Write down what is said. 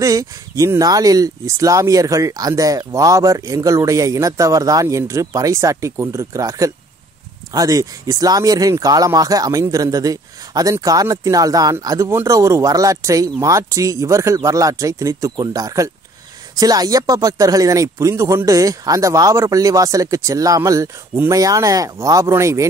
இந்நாளில் இஸ்லாமியர்கள் அந்த வாபர் எங்களுடைய இனத்தவர்தான் என்று பறைசாட்டி கொண்டிருக்கிறார்கள். அது இஸ்லாமியர்களின் காலமாக அமைந்திருந்தது. அதன் காரணத்தினால்தான் அதுபோன்ற ஒரு வரலாற்றை மாற்றி இவர்கள் வரலாற்றை திணித்து கொண்டார்கள். சில ஐயப்ப பக்தர்கள் இதனை புரிந்து கொண்டு அந்த வாபர் பள்ளிவாசலுக்கு செல்லாமல் உண்மையான வாபருனை.